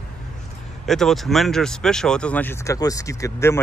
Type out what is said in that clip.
Это вот manager special, это значит с какой скидкой? Демо.